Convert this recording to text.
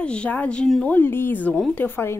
Jade no liso. Ontem eu falei